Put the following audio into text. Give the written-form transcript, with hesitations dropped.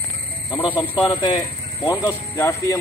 നമ്മുടെ സംസ്ഥാനത്തെ കോൺഗ്രസ് രാഷ്ട്രീയം.